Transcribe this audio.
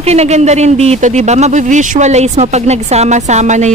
Kinaganda rin dito, 'di ba? Mabi-visualize mo pag nagsama-sama na.